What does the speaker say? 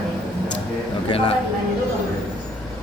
OK 啦。